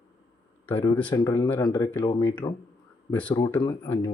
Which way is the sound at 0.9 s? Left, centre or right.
Centre.